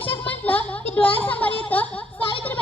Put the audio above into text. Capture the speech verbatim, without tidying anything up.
शिक्षक म्हटलं की डोळ्यासमोर येतं सावित्रीबाई.